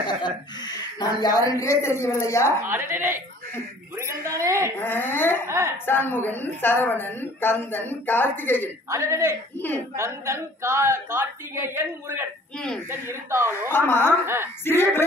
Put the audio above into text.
நான் யாரென்றே தெரியவில்லையா? முருகன் தானே? சண்முகன், சரவணன், கந்தன், கார்த்திகேயன். கந்தன், கார்த்திகேயன், முருகன் இருந்தாலும் ஆமா. சிறிய.